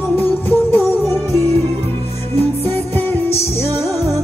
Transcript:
分无期，不知变啥。